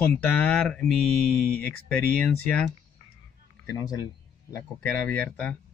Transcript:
Contar mi experiencia. Tenemos la coquera abierta.